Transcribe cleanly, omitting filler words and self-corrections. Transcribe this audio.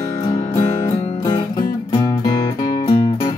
(no speech)